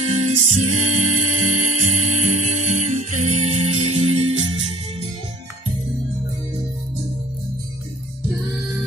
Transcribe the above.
Siempre.